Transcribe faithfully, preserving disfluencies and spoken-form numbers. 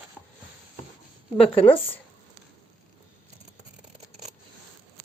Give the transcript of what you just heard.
Bakınız.